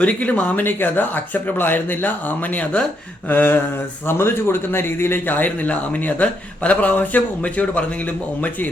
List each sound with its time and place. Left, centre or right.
0.0 s a man's voice: left
3.2 s a man's voice: left